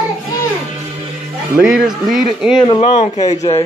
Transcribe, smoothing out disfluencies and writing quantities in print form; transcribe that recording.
Leave the end alone, KJ.